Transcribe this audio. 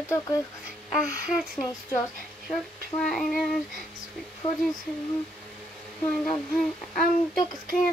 A hat nice Your I'm Douglas.